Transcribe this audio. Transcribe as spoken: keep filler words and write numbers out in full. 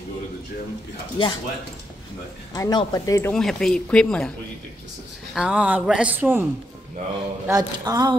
You go to the gym, you have to Yeah. sweat. Like, I know, but they don't have the equipment. What do you think this is? Oh, restroom. No, no. Uh, oh.